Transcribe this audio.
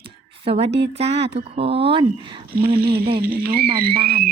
สวัสดีจ้าทุกคน มื้อนี้ได้เมนูบ้านๆ